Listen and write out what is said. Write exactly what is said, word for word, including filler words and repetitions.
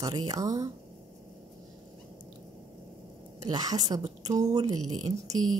الطريقة لحسب الطول اللي انتي.